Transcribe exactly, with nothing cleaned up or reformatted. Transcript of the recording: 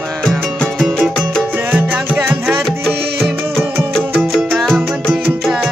Sedangkan hatimu tak mencintai.